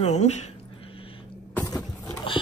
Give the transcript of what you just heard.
Room.